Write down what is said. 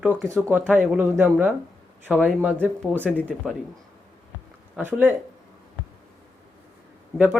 কিছু কথা, এগুলো যদি আমরা সবাই মাঝে পৌঁছে দিতে পারি। আসলে ব্যাপার।